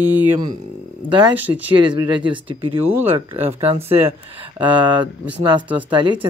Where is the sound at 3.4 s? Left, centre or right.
Centre.